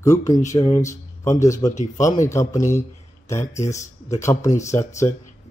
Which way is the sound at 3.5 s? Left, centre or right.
Left.